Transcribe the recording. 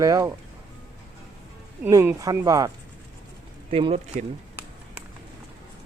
แล้ว 1,000 บาท เต็มรถเข็น